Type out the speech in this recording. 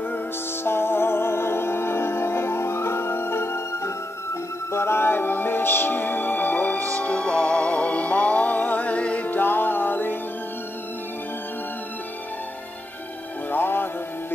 Song. But I miss you most of all, my darling, when autumn.